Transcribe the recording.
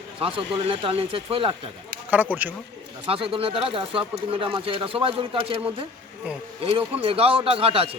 শাসক দলের নেতারা নিয়েছে 6 লাখ টাকা। কারা করছে এগুলো? শাসক দলের নেতারা, যারা সভাপতি ম্যাডাম আছে, এরা সবাই জড়িত আছে এর মধ্যে। এইরকম 11টা ঘাট আছে।